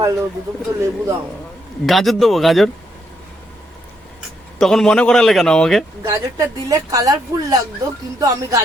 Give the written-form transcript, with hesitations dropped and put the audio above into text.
ভালো, দুটো দুটো লেবু দাও। গাজর দেবো, গাজর। তখন মনে করালে কেন আমাকে? গাজরটা দিলে কালারফুল লাগতো, কিন্তু আমি।